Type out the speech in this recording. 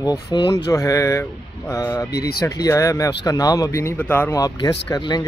वो फ़ोन जो है अभी रिसेंटली आया, मैं उसका नाम अभी नहीं बता रहा हूँ, आप गेस कर लेंगे।